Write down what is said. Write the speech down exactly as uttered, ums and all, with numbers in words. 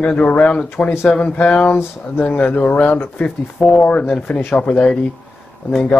I'm going to do a round at twenty-seven pounds, and then I'm going to do a round at fifty-four, and then finish up with eighty, and then go.